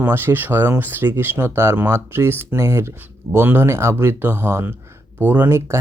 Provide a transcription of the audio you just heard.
মাসে স্বয়ং শ্রীকৃষ্ণ তার মাতৃস্নেহের বন্ধনে আবৃত হন। পৌরাণিক।